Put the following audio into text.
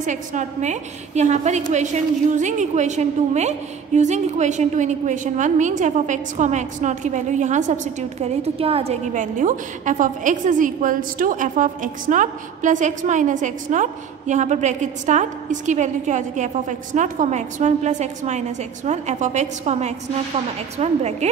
X naught में यहाँ पर equation using equation 2 में, using equation 2 in equation 1 means f of x comma x naught की value यहाँ substitute करें तो क्या आ जाएगी value, f of x is equals to f of x naught plus x minus x naught, यहाँ पर bracket start, इसकी value क्या आ जाएगी f of x naught comma x one plus x minus x one f of x comma x naught comma x one bracket।